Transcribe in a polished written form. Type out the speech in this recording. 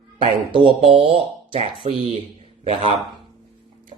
แต่งตัวโป๊แจกฟรีนะครับ